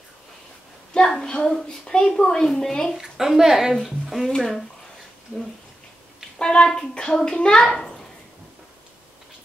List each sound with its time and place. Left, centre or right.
0.9 s a woman's voice: centre
3.0 s a woman's voice: centre
3.7 s speech: centre
6.3 s a woman's voice: centre